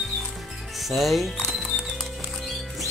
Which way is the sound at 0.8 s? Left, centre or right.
Centre.